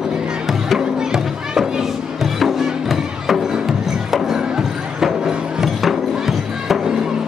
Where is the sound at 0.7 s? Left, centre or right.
Centre.